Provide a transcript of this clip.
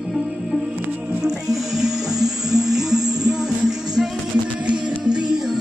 (no speech)